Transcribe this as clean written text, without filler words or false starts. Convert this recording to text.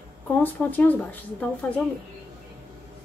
com os pontinhos baixos. Então, vou fazer o meu.